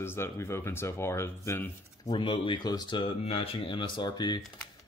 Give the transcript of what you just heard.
That we've opened so far have been remotely close to matching MSRP.